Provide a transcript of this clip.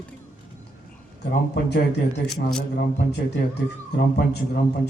ಗ್ರಾಮ ಪಂಚಾಯತಿ ಅಧ್ಯಕ್ಷನಾದ ಗ್ರಾಮ ಪಂಚಾಯತಿ ಅಧ್ಯಕ್ಷ ಗ್ರಾಮ.